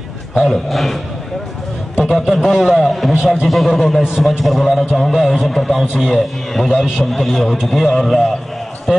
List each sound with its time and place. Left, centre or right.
0.4 s a man's voice: centre
2.1 s a man's voice: centre